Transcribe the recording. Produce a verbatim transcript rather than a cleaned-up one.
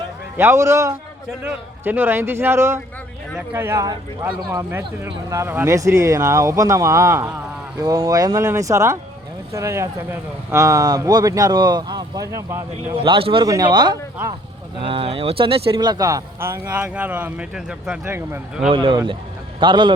Yeah ఊరు? చెన్నూరు. ఏం తీసినారు? లెక్క వాళ్ళు మా మేస్త్రీలు ఉన్నారు. మేస్త్రి నా ఒప్పందమా? ఇవ- ఐదు వందలు ఏమైనా ఇస్తారా? ఏమిస్తారయ్యా తెలియదు. ఆ, బువ్వ పెట్టినారు. ఆ, భోజనం బాగా తిన్నాం. లాస్ట్ వరకు ఉన్నావా? ఆ, ఆ, వచ్చిందే షర్మిలక్క? ఆ, ఇంకా, ఇంకా మీటింగ్ చెప్తా అంటే ఇంక మేము ఓలే ఓలే కార్లలో.